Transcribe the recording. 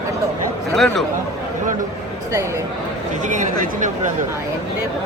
കണ്ടോ? ഞങ്ങൾ കണ്ടു. ഇഷ്ടായില്ലേ? ചേച്ചിക്ക് എങ്ങനെ, ചേച്ചിന്റെ അഭിപ്രായം എന്താ? ആ, എന്റെ.